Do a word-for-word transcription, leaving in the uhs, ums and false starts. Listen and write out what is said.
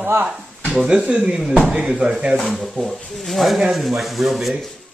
A lot. Well, this isn't even as big as I've had them before. I've had them like real big.